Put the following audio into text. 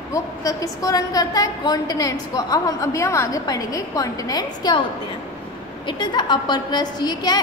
वो किसको रन करता है? कॉन्टिनेंट्स को। अब अभी हम आगे पढ़ेंगे कॉन्टिनेंट्स क्या होते हैं। It is the upper crust. ये क्या है?